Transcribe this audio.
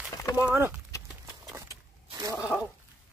Come on. Wow.